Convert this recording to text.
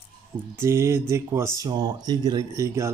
D d'équation y égale.